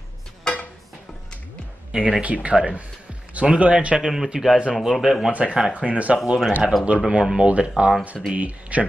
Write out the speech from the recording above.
You're gonna keep cutting. So let me go ahead and check in with you guys in a little bit once I kind of clean this up a little bit and have a little bit more molded onto the trim.